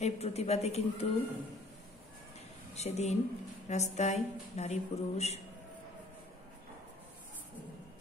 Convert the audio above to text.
এই প্রতিবাদে কিন্তু সেদিন রাস্তায় নারী পুরুষ।